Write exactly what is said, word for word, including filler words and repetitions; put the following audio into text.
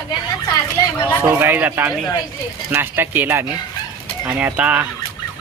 So guys, आता आम्ही नाश्ता केला आम्ही आणि आता.